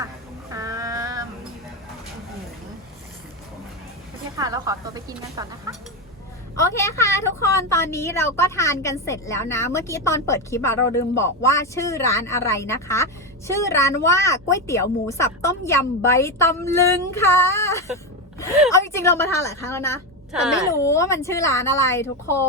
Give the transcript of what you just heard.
โอเคค่ะ เราขอตัวไปกินกันก่อนนะคะ โอเคค่ะ ทุกคนตอนนี้เราก็ทานกันเสร็จแล้วนะ เมื่อกี้ตอนเปิดคลิปอะเราลืมบอกว่าชื่อร้านอะไรนะคะ ชื่อร้านว่าก๋วยเตี๋ยวหมูสับต้มยำใบตำลึงค่ะ เอาจริงๆเรามาทานหลายครั้งแล้วนะ แต่ไม่รู้ว่ามันชื่อร้านอะไรทุกค